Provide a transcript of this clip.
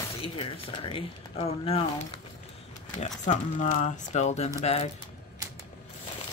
See here, sorry. Oh no. Yeah, something spilled in the bag.